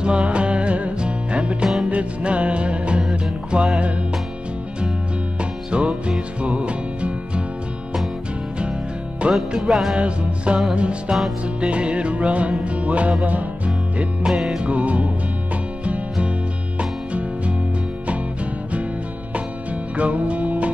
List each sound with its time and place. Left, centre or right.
0.0 s music: right
5.4 s music: right
9.2 s music: right
9.6 s music: centre
9.9 s music: right
14.6 s music: right
18.0 s music: right
20.0 s music: right